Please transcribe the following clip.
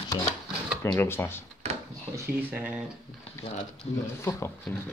So, go and grab a slice. That's what she said. Glad. No. Fuck off.